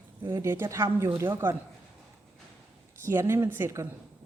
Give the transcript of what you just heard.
เออเดี๋ยวจะทำอยู่เดี๋ยวก่อน เขียนให้มันเสร็จก่อน